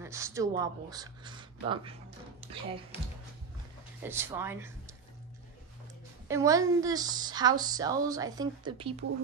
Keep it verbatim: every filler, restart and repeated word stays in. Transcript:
It still wobbles, but hey, it's fine. And when this house sells, I think the people who